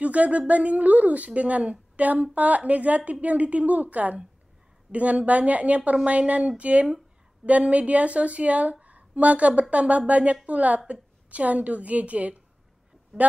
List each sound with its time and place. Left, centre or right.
0.0 s speech: right